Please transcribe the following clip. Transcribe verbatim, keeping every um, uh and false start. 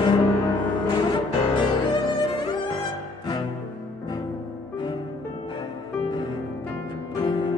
(no speech)